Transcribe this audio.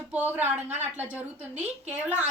పోగు రావడం కానీ అట్లా జరుగుతుంది. కేవలం.